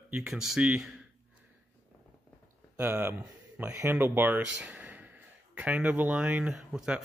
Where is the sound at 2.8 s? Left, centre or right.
Right.